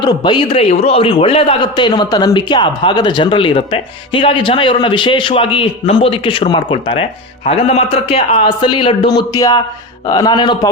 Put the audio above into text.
ಬೈದ್ರೆ ಇವರು ಅವ್ರಿಗೆ ಒಳ್ಳೇದಾಗುತ್ತೆ ಎನ್ನುವಂಥ ನಂಬಿಕೆ ಆ ಭಾಗದ ಜನರಲ್ಲಿ ಇರುತ್ತೆ. ಹೀಗಾಗಿ ಜನ ಇವರನ್ನ ವಿಶೇಷವಾಗಿ ನಂಬೋದಿಕ್ಕೆ ಶುರು ಮಾಡ್ಕೊಳ್ತಾರೆ. ಹಾಗಂದ ಮಾತ್ರಕ್ಕೆ ಆ ಅಸಲಿ ಲಡ್ಡು ಮುತ್ಯ ನಾನೇನೋ.